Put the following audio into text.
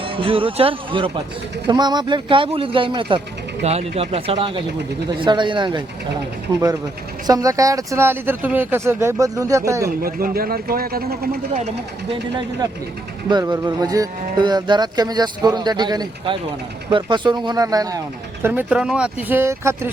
04 05. तर मामा, आपल्याला काय बोलीत गाई मिळतात? 10 लिटर आपल्या सडा अंगाची बोलली दुधाची. सडाई नांगाई. सडा अंगाची. बरं बरं समजा काय अडचण आली तर तुम्ही कसं गाय बदलून देताय? बदलून बदलून देणार किंवा एखादा नको म्हणतं राहिलं मग भेंडी लागेल आपली. बरं बरं बरं म्हणजे दरात कमी जास्त करून त्या ठिकाणी. काय बी होणार. बरं, फसवणूक होणार नाही ना? नाही होणार. तर मित्रांनो, अतिशय खात्री.